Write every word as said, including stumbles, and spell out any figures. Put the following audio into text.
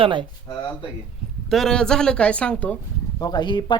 नाही? हा, आलता की. तर झालं काय सांगतो. हो का, ही.